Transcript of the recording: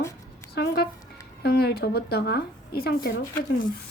삼각형을 접었다가 이 상태로 펴줍니다.